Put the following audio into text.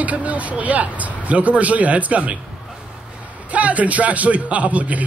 Commercial yet. No commercial yet. It's coming. Contractually obligated.